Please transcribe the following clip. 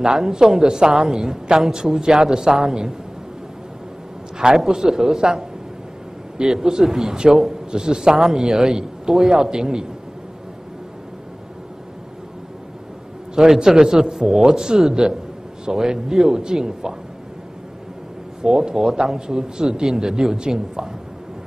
男众的沙弥，刚出家的沙弥，还不是和尚，也不是比丘，只是沙弥而已，都要顶礼。所以这个是佛制的所谓六敬法，佛陀当初制定的六敬法。